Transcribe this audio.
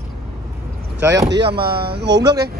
Chờ em tí, em ngồi uống nước đi.